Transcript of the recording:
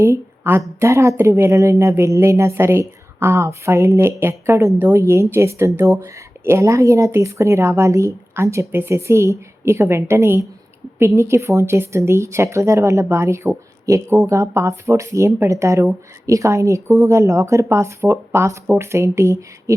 అర్ధరాత్రి వేళలైనా వెళ్ళైనా సరే ఆ ఫైల్ ఎక్కడుందో, ఏం చేస్తుందో ఎలాగైనా తీసుకుని రావాలి అని చెప్పేసేసి ఇక వెంటనే పిన్నికి ఫోన్ చేస్తుంది చక్రధర్ వాళ్ళ భార్యకు. ఎక్కువగా పాస్పోర్ట్స్ ఏం పెడతారు, ఇక ఆయన ఎక్కువగా లాకర్ పాస్పోర్ట్స్ ఏంటి?